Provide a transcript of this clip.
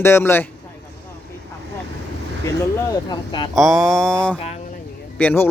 เดิมเลย ใช่ครับแล้วก็มีทำพวกเปลี่ยน roller ทำการ์ด อ๋อ กลางอะไรอย่างเงี้ย เปลี่ยนพวก